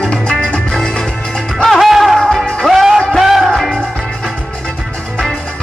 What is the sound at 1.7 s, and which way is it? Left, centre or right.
Music, centre.